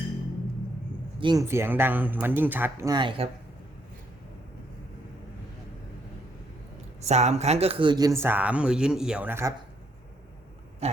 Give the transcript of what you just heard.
ยิ่งเสียงดังมันยิ่งชัดง่ายครับ3ครั้งก็คือยืน3หรือยืนเอี่ยวนะครับ